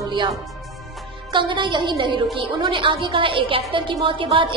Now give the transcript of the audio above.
लिया। कंगना यही नहीं रुकी, उन्होंने आगे कहा, एक एक्टर की मौत के बाद।